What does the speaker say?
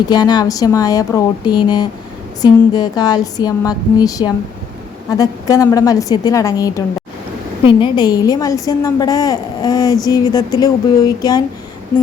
ആവശ്യമായ protein, zinc, calcium, magnesium അതൊക്കെ നമ്മുടെ മത്സ്യത്തിൽ അടങ്ങിയിട്ടുണ്ട്. പിന്നെ ഡെയിലി മത്സ്യം നമ്മുടെ ജീവിതത്തിൽ ഉപയോഗിക്കാൻ.